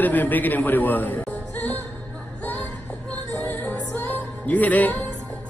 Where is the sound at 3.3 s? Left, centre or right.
Left.